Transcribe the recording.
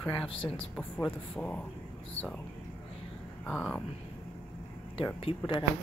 Craft since before the fall. So there are people that I